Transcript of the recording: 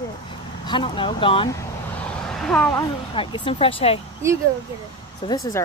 I don't know, gone. All right, get some fresh hay. You go get it. So this is our